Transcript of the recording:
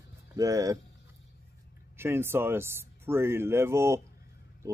The chainsaw is pretty level.